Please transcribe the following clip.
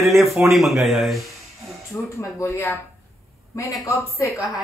मेरे लिए फोन ही मंगाया है। झूठ मत बोलिए आप, मैंने कब से कहा।